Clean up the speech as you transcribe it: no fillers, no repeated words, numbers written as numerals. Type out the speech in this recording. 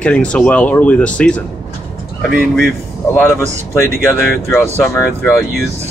Hitting so well early this season? I mean, a lot of us played together throughout summer, throughout youth.